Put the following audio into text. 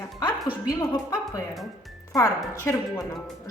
Аркуш білого паперу, фарби червоного,